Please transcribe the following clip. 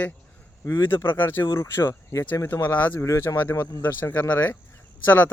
विविध प्रकारचे वृक्ष याच्या मी तुम्हाला आज व्हिडिओच्या माध्यमातून दर्शन करणार आहे. चला.